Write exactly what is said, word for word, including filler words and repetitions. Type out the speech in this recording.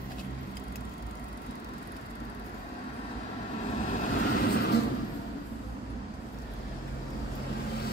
(no speech)